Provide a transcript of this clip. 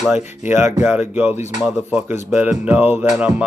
Like, yeah, I gotta go. These motherfuckers better know that I'm